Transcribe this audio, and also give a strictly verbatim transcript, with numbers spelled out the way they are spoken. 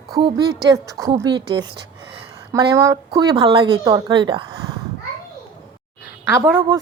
খুবই টেস্ট, খুবই টেস্ট, মানে আমার খুবই ভালো লাগে এই তরকারিটা। আবারও বলছি।